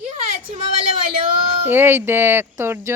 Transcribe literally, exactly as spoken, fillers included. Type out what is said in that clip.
কি হয়েছে মা, বলে বলো। এই দেখ তোর।